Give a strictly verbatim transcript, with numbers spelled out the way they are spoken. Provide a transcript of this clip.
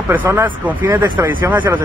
Personas con fines de extradición hacia los